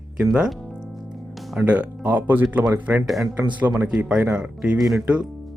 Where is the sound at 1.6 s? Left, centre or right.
Right.